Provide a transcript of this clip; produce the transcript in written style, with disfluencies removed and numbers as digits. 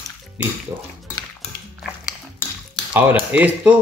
Listo. Ahora, esto